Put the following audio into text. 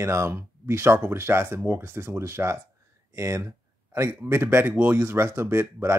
And be sharper with his shots and more consistent with his shots. And I think Myktybek will use the rest a bit, but I